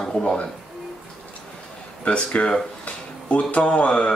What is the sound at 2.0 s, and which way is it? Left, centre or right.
Speech, left.